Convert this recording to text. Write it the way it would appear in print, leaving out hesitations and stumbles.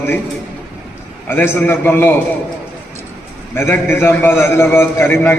ఉంది. అదే సందర్భంలో మెదక్, నిజామాబాద్, ఆదిలాబాద్, కరీంనగర్.